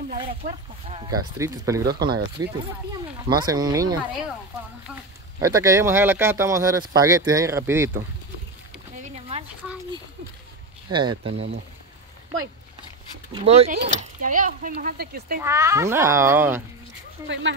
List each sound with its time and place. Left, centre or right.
0.8 s speech: centre
5.4 s speech: centre
8.9 s a sound: right
10.9 s speech: centre
13.3 s speech: centre
15.4 s speech: centre
17.3 s speech: right